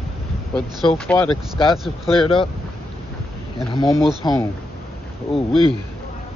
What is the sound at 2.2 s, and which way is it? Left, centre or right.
Speech, centre.